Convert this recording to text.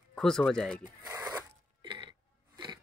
खुश हो जाएगी।